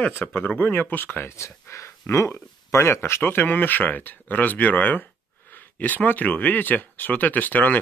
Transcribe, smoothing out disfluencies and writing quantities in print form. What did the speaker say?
По другой не опускается. Ну, понятно, что-то ему мешает. Разбираю и смотрю. Видите, с вот этой стороны.